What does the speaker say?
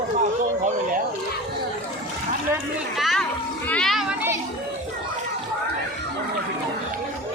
ส่งเขาไปแล้ว มาวันนี้